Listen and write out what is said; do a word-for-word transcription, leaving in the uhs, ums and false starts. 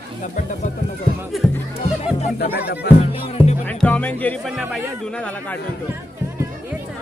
डब्बा डब्बा तर नको. डब्यात डब्बा. आणि टॉम अँड जेरी पण नाही पाहिजे, जुना झाला कार्टून तो.